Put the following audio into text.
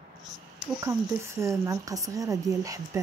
وكنضيف معلقه صغيرة ديال الحبة.